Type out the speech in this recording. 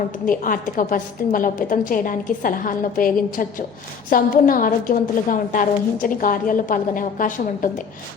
ఉంటుంది. ఆర్థిక పరిస్థితిని బలోపేతం చేయడానికి సలహాలను ఉపయోగించవచ్చు. సంపూర్ణ ఆరోగ్యవంతులుగా ఉంటారు. ఊహించని కార్యాలు పాల్గొనే అవకాశం ఉంటుంది.